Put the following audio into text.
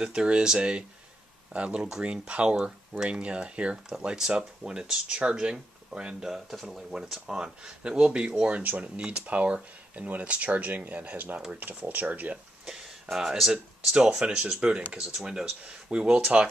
That there is a little green power ring here that lights up when it's charging and definitely when it's on. And it will be orange when it needs power and when it's charging and has not reached a full charge yet. As it still finishes booting because it's Windows. We will talk.